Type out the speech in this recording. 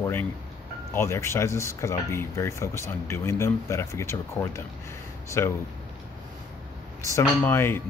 Recording all the exercises because I'll be very focused on doing them that I forget to record them. So some of my